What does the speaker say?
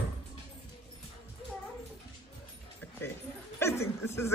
Okay, I think this is